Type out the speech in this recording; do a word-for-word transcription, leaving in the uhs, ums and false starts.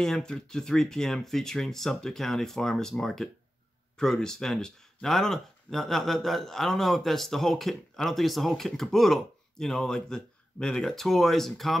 A M to three P M featuring Sumter County Farmers Market produce vendors. Now, I don't know. Now, now, that, that, I don't know if that's the whole kit. I don't think it's the whole kit and caboodle. You know, like the maybe they got toys and comic.